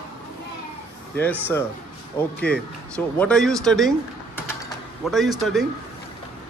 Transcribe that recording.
Yes, sir. Okay. So what are you studying? What are you studying?